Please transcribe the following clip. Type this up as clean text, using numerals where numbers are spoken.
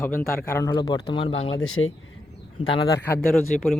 হবেন। তার কারণ হলো বর্তমান বাংলাদেশে দানাদার খাদ্যেরও যে পরিমাণ।